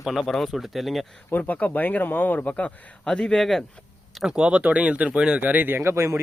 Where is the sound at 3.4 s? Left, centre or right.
Centre.